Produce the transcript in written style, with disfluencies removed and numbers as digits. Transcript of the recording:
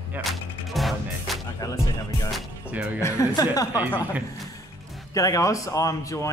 Yep. All in there. Okay, let's see how we go. See how we go. Yeah, easy. G'day guys, I'm joined.